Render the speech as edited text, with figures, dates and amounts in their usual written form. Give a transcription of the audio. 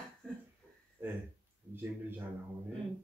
إيه نجي نرجع لهون.